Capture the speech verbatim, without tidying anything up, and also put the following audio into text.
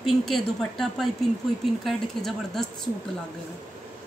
Pink के दुपट्टा piping पुइपिन काट के जबरदस्त सूट लागेगा।